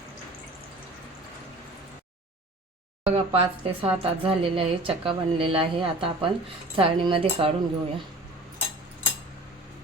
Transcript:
बघा, 5 ते 6 तास झालेले आहे, चक्का बनलेला आहे. आता आपण चाळणीमध्ये काढून घेऊया.